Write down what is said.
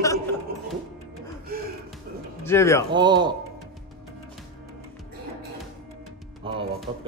10秒。ああ、分かった。